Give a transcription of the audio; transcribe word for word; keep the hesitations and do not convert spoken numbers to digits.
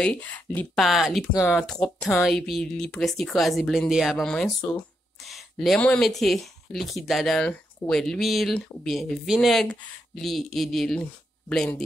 Li pa, li pran twòp tan epi li preske kraze blender a ban mwen. So, lè mwen mete likid ladan, kouwè lwil oubyen vinèg, li ede l blende.